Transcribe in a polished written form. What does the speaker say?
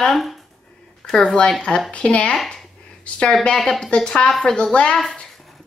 Curve line up, connect. Start back up at the top for the left.